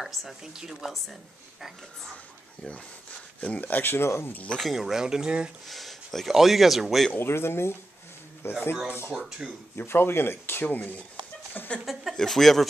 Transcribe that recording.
So thank you to Wilson Racquets. Yeah. And actually, no, I'm looking around in here. Like, all you guys are way older than me. But I think we're on court two. You're probably going to kill me if we ever